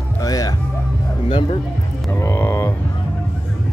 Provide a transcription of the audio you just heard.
Oh yeah. Remember? Oh.